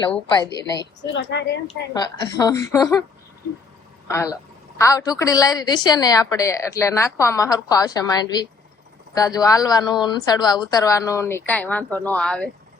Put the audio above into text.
એટલે ઉપાધિ નહીં. હાલો, હાવ ટુકડી લારી રહેશે ને આપણે, એટલે નાખવામાં હરખો આવશે માંડવી. તાજુ હાલવાનું ને ચડવા ઉતરવાનું ને કાંઈ વાંધો ન આવે.